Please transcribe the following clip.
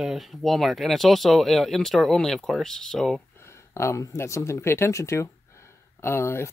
Walmart. And it's also in-store only, of course, so that's something to pay attention to. If